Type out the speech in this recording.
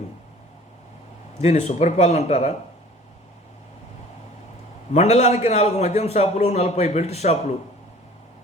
దీన్ని సుపరిపాలన అంటారా? మండలానికి 4 మద్యం షాపులు, 40 బెల్ట్ షాపులు.